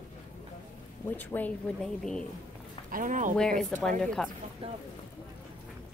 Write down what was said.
Which way would they be? I don't know. Where is the Blender Cup? Fucked up.